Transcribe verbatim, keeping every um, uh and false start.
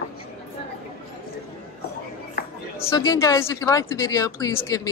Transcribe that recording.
So again, guys, if you like the video, please give me